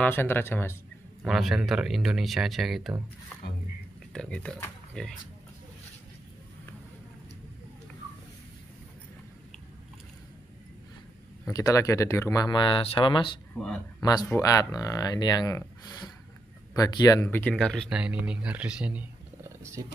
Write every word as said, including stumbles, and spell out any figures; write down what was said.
Mualaf Center aja, Mas. Mualaf Center Indonesia aja gitu. Oh, Gitu gitu. Oke. Kita lagi ada di rumah Mas siapa, Mas? Fuad. Mas Fuad. Nah, ini yang bagian bikin kardus. Nah, ini nih kardusnya nih. Sip.